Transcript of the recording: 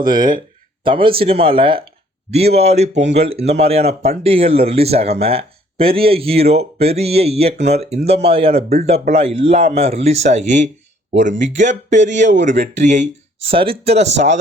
அது தமிழ் சினிமாவில் தீபாவளி, பொங்கல் இந்த மாதிரியான பண்டிகைகளில் ரிலீஸ் ஆகாமல், பெரிய ஹீரோ, பெரிய இயக்குனர் இந்த மாதிரியான பில்டப்லாம் இல்லாமல் ரிலீஸ் ஆகி ஒரு மிகப்பெரிய ஒரு வெற்றியை, சரித்திர சாதனை.